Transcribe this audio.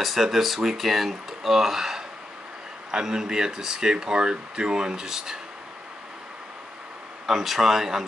I said this weekend, I'm gonna be at the skate park doing just, I'm trying.